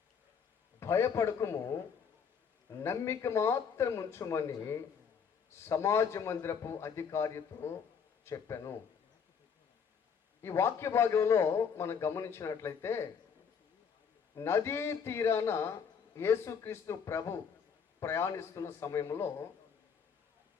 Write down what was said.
భయపడకుము, నమ్మిక మాత్రం ఉంచుమని సమాజ మందిరపు అధికారితో చెప్పెను. ఈ వాక్య భాగంలో మనం గమనించినట్లయితే, నదీ తీరాన యేసుక్రీస్తు ప్రభు ప్రయాణిస్తున్న సమయంలో.